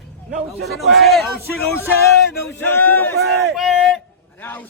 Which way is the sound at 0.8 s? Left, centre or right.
Centre.